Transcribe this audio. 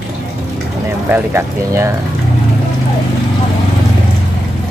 Nempel di kakinya.